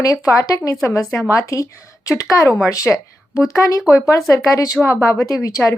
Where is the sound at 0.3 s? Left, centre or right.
Left.